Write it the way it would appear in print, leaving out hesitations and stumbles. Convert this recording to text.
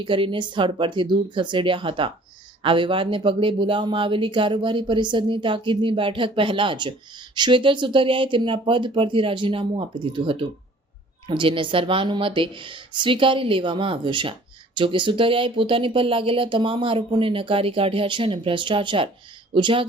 કરીને સ્થળ પરથી દૂર ખસેડ્યા હતા. આ વિવાદને પગલે બોલાવવામાં આવેલી કારોબારી પરિષદની તાકીદની બેઠક પહેલા જ શ્વેતલ સુતરિયાએ તેમના પદ પરથી રાજીનામું આપી દીધું હતું, જેને સર્વાનુમતે સ્વીકારી લેવામાં આવ્યું છે. જો કે સુતરિયાએ પોતાની પર લાગેલા તમામ આરોપોને નકારી કાઢ્યા છે અને ભ્રષ્ટાચાર ઉજાગર.